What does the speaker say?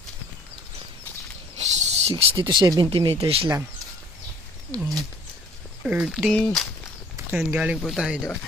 60 to 70 meters lang. Ayan. Earthy. Ayan, galing po tayo doon.